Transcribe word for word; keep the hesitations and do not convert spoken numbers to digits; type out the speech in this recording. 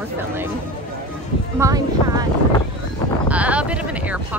Filling. Mine had a bit of an air pocket.